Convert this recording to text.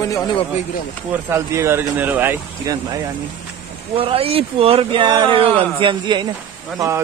पोहोर साल बिहे गरेको मेरो भाइ किरण भाइ, अनि पोहोरै पोहोर बिहा गरेको घनश्यामजी होइन।